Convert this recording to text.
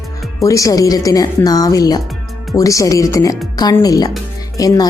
ഒരു ശരീരത്തിന് നാവില്ല, ഒരു ശരീരത്തിന് കണ്ണില്ല. എന്നാൽ